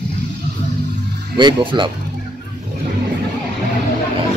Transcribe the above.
Wave of Love.